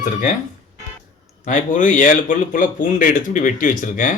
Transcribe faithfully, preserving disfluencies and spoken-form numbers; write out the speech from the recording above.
எடுத்திருக்கேன். நான் இப்போ ஒரு ஏழு பல்லு போல் பூண்டை எடுத்து இப்படி வெட்டி வச்சுருக்கேன்.